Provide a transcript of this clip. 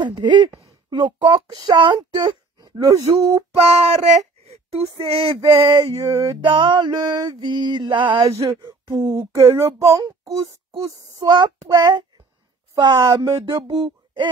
Attendez, le coq chante, le jour paraît, tout s'éveille dans le village pour que le bon couscous soit prêt. Femme debout.